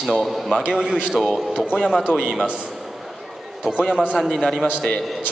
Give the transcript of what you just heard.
の曲げを言う人を床山と言います。床山さんになりまして。